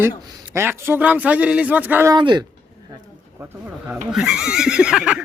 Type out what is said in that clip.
100 গ্রাম সাইজের ইলিশ মাছ খাবে আমাদের। কত বড় খাবো?